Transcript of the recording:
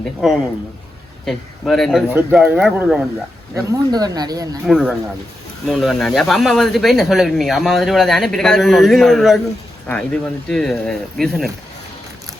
ஆமாம். சரி, வேற என்ன? அது செட்டாகினா கொடுக்க முடியாது. இந்த மூன்று கண்ணாடி என்ன? மூணு கண்ணாடி. மூணு கண்ணாடி. அப்போ அம்மா வந்துட்டு இப்போ என்ன சொல்ல விரும்புவீங்க? அம்மா வந்துட்டு இவ்வளோ அனுப்பியிருக்காங்க. இது ஒரு இது வந்துட்டு வியூசனுக்கு.